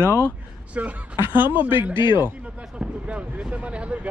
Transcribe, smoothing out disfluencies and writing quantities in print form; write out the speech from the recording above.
Know? I'm a big deal.